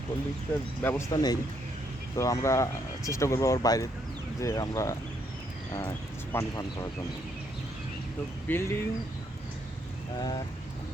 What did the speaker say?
Cold ড্রিঙ্কসের ব্যবস্থা নেই, তো আমরা চেষ্টা করবো আবার বাইরে যে আমরা কিছু পানি পান করার জন্য। তো বিল্ডিং।